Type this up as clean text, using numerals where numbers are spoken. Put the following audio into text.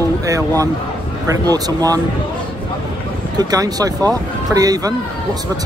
Ayr 1, Greenock Morton 1. Good game so far, pretty even. Lots of